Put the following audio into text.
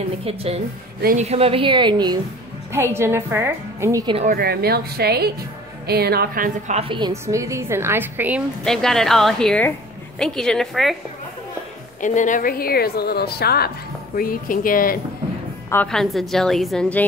In the kitchen. And then you come over here and you pay Jennifer, and you can order a milkshake and all kinds of coffee and smoothies and ice cream. They've got it all here. Thank you, Jennifer. And then over here is a little shop where you can get all kinds of jellies and jams.